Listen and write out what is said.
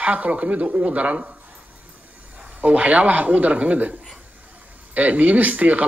Waxaa kaloo kamid ugu daran oo waxyaabaha ugu daran kamid ah ee dhiibistii.